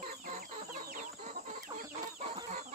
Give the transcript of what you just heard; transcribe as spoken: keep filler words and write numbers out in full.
(no speech)